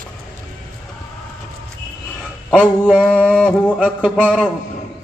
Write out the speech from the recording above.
Allahu Akbar.